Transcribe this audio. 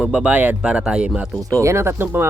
Magbabayad para tayo ay matuto. Yan ang tatlong